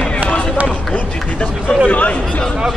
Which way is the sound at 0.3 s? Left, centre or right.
Left.